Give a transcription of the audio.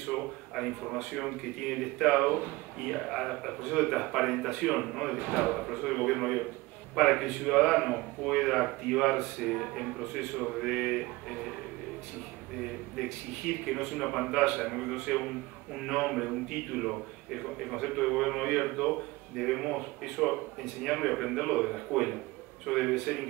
A la información que tiene el Estado y al proceso de transparentación, ¿no?, del Estado, al proceso del gobierno abierto. Para que el ciudadano pueda activarse en procesos de exigir que no sea una pantalla, no sea un nombre, un título, el concepto de gobierno abierto, debemos eso enseñarlo y aprenderlo desde la escuela. Eso debe ser.